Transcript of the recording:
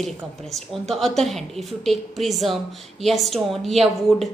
Compressed. On the other hand, if you take prism या stone या would.